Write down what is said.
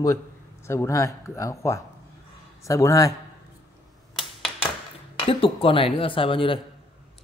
Size 42, áo khoảng size 42. Tiếp tục con này nữa, size bao nhiêu đây?